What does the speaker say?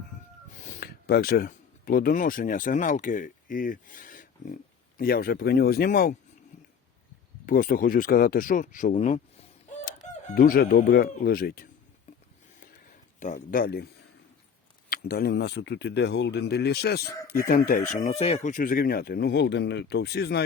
Перше плодоношення, сигналки, і я вже про нього знімав. Просто хочу сказати, що воно дуже добре лежить. Так, далі. Далі в нас тут іде Golden Delicious і Temptation. Оце я хочу зрівняти. Ну, Golden то всі знають.